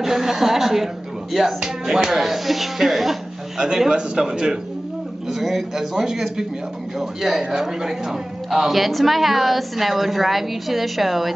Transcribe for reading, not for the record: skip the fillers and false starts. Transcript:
I'm gonna flash you. Yeah. Hey, Carrie, I think Wes is coming too. As long as you guys pick me up, I'm going. Yeah, everybody come. Get to my house and I will drive you to the show.